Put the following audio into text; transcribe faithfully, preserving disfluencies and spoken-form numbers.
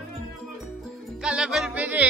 Kala.